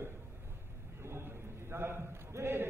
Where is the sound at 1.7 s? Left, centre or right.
Right.